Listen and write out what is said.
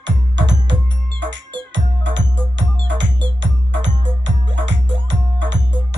(no speech)